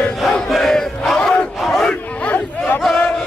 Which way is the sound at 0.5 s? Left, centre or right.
Centre.